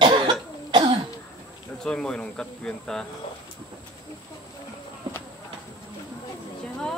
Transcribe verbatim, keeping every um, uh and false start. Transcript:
Choi moi nong kat quyền ta.